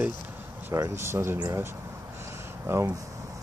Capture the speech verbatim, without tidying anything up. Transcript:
Sorry, the sun's in your eyes. Um.